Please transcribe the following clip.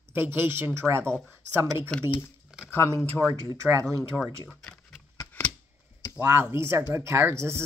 Vacation, travel. Somebody could be coming toward you, traveling toward you. Wow, these are good cards. This